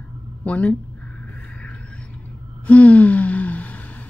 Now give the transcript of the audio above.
Wouldn't it?